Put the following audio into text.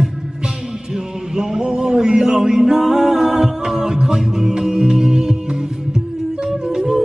翻头来来那开。